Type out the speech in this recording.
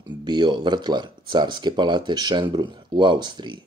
Bio vrtlar carske palate Šenbrun u Austriji.